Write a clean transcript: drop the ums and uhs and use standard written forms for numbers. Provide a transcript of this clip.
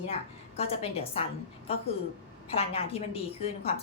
น่ะก็จะเป็น The Sun ก็คือพลังงานที่มันดีขึ้นความ